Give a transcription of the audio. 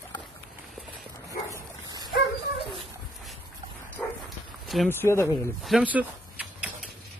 Tiramisu'ya da verelim. Tiramisu.